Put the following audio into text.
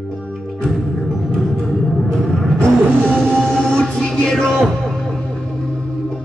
무지개로.